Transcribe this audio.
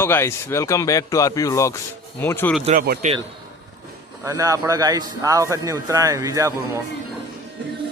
Guys, welcome back to RP Vlogs. હું છું રુદ્ર પટેલ અને આપણા ગાઈસ, આ વખતની ઉત્તરાયણ વિજાપુરમાં.